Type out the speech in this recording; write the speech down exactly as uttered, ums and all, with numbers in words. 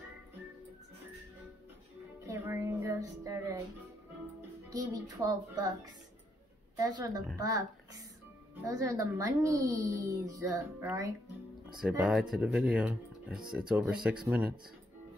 Okay, we're gonna go start. I gave you twelve bucks. Those are the bucks. Those are the monies, right? Say bye to the video. It's it's over six minutes.